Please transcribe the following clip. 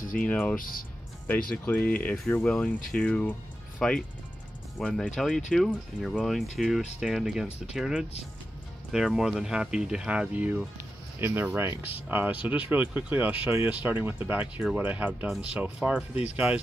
Xenos. Basically, if you're willing to fight when they tell you to, and you're willing to stand against the Tyranids, they are more than happy to have you in their ranks. So just really quickly, I'll show you, starting with the back here, what I have done so far for these guys.